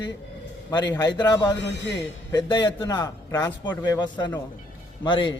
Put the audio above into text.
మరి హైదరాబాద్ నుంచి పెద్ద ఎత్తున ట్రాన్స్పోర్ట్ వ్యవస్థను మరి.